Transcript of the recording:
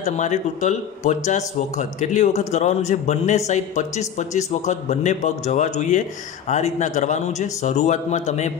તમારે ટોટલ 50 વખત, કેટલી વખત કરવાનું છે? બંને સાઈડ 25 25 વખત બંને પગ જવા જોઈએ. આ રીતના કરવાનું છે. શરૂઆતમાં તમે